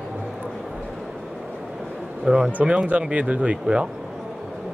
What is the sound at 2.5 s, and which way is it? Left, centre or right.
Speech, right.